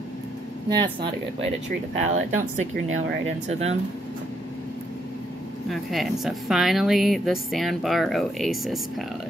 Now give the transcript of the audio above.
That's not a good way to treat a palette. Don't stick your nail right into them. Okay, and so finally the Sandbar Oasis palette.